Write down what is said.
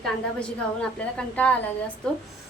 कांदा भजी खाऊन आपल्याला कंटाळा आलेला असतो.